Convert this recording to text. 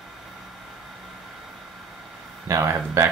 Now I have the back